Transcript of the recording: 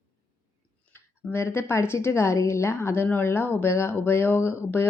വെറുതെ പഠിച്ചിട്ട് കാര്യമില്ല, അതിനുള്ള ഉപയോഗ.